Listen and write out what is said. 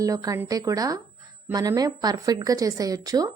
కంటే కూడా మనమే పర్ఫెక్ట్గా చేసేయచ్చు.